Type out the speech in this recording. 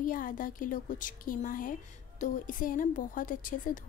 ये आधा किलो कुछ कीमा है, तो इसे है ना बहुत अच्छे से धो।